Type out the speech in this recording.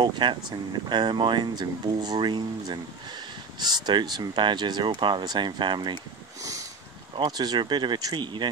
Polecats and ermines and wolverines and stoats and badgers are all part of the same family. But otters are a bit of a treat. You don't